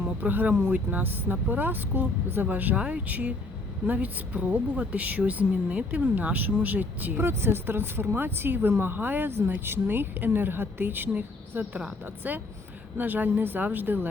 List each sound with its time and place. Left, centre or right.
0.0 s speech: right
7.2 s speech: right